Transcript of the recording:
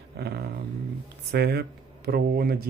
Це про надію.